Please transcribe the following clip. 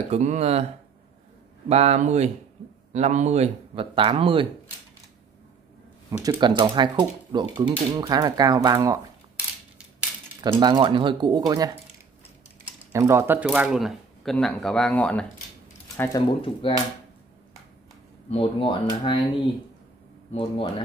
Cứng 30, 50 và 80. Một chiếc cần dòng hai khúc, độ cứng cũng khá là cao, ba ngọn. Cần ba ngọn nhưng hơi cũ các bác nhé. Em đo tất cho bác luôn này, cân nặng cả ba ngọn này, 240 g. Một ngọn là 2 ni, một ngọn là.